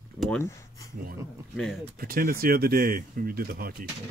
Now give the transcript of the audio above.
One? One. Man. Pretend it's the other day when we did the hockey.